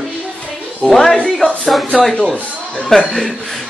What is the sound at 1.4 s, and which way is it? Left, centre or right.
Speech, left.